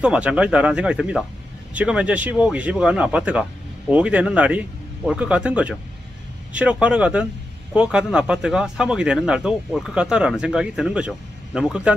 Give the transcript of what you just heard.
또 마찬가지다라는 생각이 듭니다. 지금 현재 15억, 20억 하는 아파트가 5억이 되는 날이 올 것 같은 거죠. 7억, 8억 하든 9억 하던 아파트가 3억이 되는 날도 올 것 같다라는 생각이 드는 거죠. 너무 극단.